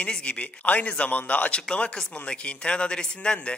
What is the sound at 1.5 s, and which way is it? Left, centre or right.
A man's voice, centre.